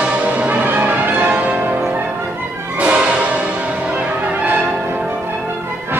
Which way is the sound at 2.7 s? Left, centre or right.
Right.